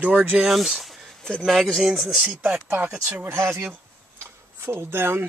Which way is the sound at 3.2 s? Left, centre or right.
Right.